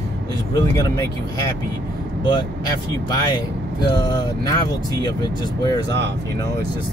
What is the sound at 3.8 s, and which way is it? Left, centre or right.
Vehicle, centre.